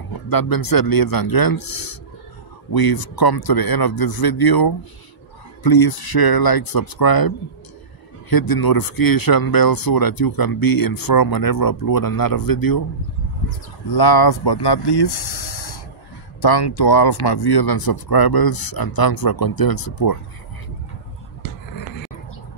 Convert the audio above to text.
That being said, ladies and gents, we've come to the end of this video. Please share, like, subscribe, hit the notification bell so that you can be informed whenever I upload another video. Last but not least, thank to all of my viewers and subscribers, and thanks for your continued support.